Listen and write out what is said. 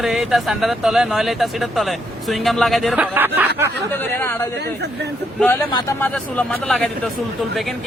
ইতা স্যান্ডেলর তলে, নইলে ইতা সিটর তলে চুইংগাম লাগাই দিয়ে সুন্দর করে আড়াই যেত। নইলে মাথার মাঝে চুলর মাঝে লাগাই দিত, চুল টুল বেগিন।